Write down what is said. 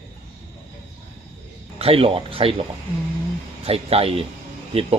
ไข้หลอดไข้หลอด ไข่ไก่ผิดป